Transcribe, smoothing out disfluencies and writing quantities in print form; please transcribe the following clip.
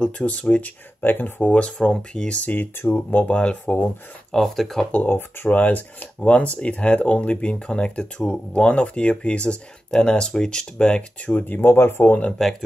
To switch back and forth from PC to mobile phone after a couple of trials. Once it had only been connected to one of the earpieces, then I switched back to the mobile phone and back to